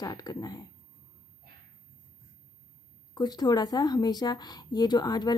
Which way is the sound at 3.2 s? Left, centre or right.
Centre.